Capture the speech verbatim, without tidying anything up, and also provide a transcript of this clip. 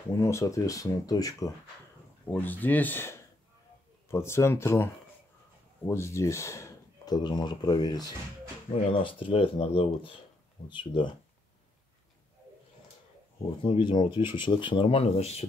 У него, соответственно, точка вот здесь, по центру, вот здесь. Также можно проверить. Ну и она стреляет иногда вот, вот сюда. Вот. Ну, видимо, вот видишь, у человека все нормально, значит, все.